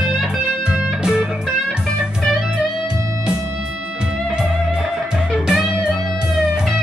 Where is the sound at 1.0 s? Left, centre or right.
Centre.